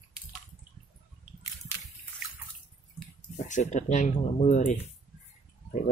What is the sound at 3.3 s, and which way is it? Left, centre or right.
Speech, left.